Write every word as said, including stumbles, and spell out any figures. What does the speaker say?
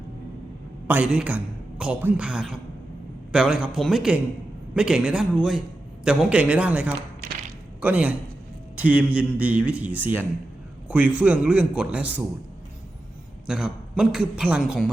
ไปด้วยกัน ขอพึ่งพาครับ แปลว่าอะไรครับ ผมไม่เก่ง ไม่เก่งในด้านรวย แต่ผมเก่งในด้านอะไรครับ ก็นี่ไง ทีมยินดีวิถีเซียน คุยเฟื่องเรื่องกฎและสูตรนะครับ มันคือพลังของ